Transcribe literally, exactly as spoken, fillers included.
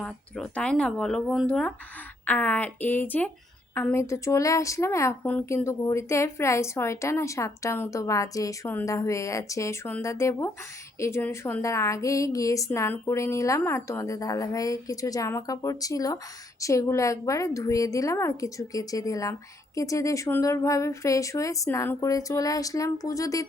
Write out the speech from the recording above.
মাত্র, তাই না বলো বন্ধুরা? আর এই যে আমি তো চলে আসলাম, এখন কিন্তু ঘড়িতে প্রায় ছয়টা না সাতটা মতো বাজে, সন্ধ্যা হয়ে গেছে। সন্ধ্যা দেব, এই জন্য সন্ধ্যার আগেই গিয়ে স্নান করে নিলাম। আর তোমাদের দাদাভাইয়ের কিছু জামা কাপড় ছিল সেগুলো একবারে ধুয়ে দিলাম আর কিছু কেচে দিলাম। কেচে দিয়ে সুন্দরভাবে ফ্রেশ হয়ে স্নান করে চলে আসলাম পুজো দিতে।